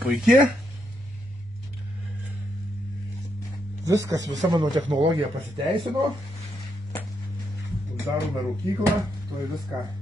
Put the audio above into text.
Puiki. Viskas, visa mano technologija pasiteisino. Uždarome rūkyklą, tuoj viską.